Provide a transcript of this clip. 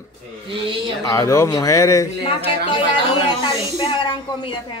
Sí, a dos mujeres. Más que estoy a dieta, Lipe, esa gran comida que